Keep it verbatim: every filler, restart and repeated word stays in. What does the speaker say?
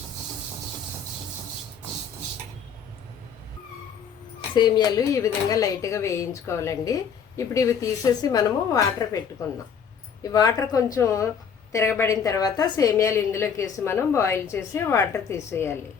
సేమియాలు ఈ విధంగా లైట్గా వేయించుకోవాలండి. ఇప్పుడు ఇవి తీసేసి మనము వాటర్ పెట్టుకుందాం. ఈ వాటర్ కొంచెం తిరగబడిన తర్వాత సేమియాలు ఇందులోకి వేసి మనం బాయిల్ చేసి వాటర్ తీసేయాలి.